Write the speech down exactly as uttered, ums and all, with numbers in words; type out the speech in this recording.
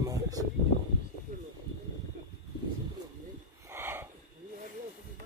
Más.